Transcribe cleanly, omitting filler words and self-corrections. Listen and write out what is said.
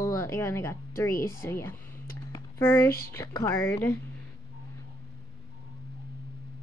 I only got three, so yeah. First card.